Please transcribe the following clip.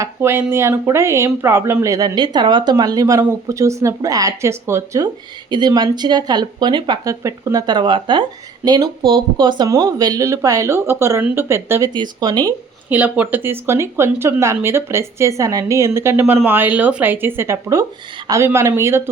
తక్కువైంది అని కూడా ఏం ప్రాబ్లం లేదండి. తర్వాత మళ్ళీ మనం ఉప్పు చూసినప్పుడు యాడ్ చేసుకోవచ్చు. ఇది మంచిగా కలుపుకొని పక్కకు పెట్టుకున్న తర్వాత నేను పోపు కోసము వెల్లుల్లిపాయలు ఒక 2 పెద్దవి తీసుకొని ఇలా పొట్టు తీసుకొని కొంచెం దాని మీద ప్రెస్ చేశానండి. ఎందుకంటే మనం ఆయిల్లో ఫ్రై చేసేటప్పుడు అవి మన మీద